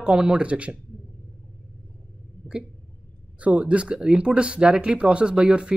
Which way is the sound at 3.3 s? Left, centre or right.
Right.